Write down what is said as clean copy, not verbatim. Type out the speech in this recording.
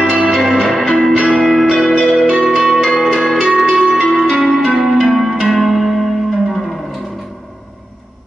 (no speech)